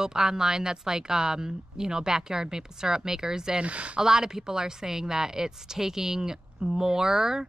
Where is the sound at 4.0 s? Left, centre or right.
Centre.